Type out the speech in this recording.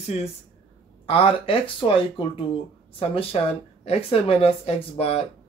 Is R x y equal to summation xi minus x bar.